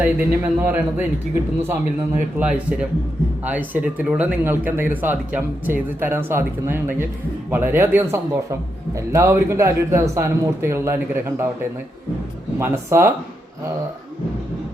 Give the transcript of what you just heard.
ചൈതന്യം എന്ന് പറയുന്നത് എനിക്ക് കിട്ടുന്ന സ്വാമിയിൽ നിന്ന് കിട്ടുള്ള ഐശ്വര്യം. ആ ഐശ്വര്യത്തിലൂടെ നിങ്ങൾക്ക് എന്തെങ്കിലും ചെയ്തു തരാൻ സാധിക്കുന്നുണ്ടെങ്കിൽ വളരെയധികം സന്തോഷം. എല്ലാവർക്കും ലാലൂർ ദേവസ്ഥാനം മൂർത്തികളുടെ അനുഗ്രഹം ഉണ്ടാവട്ടെ എന്ന് മനസ്സാ.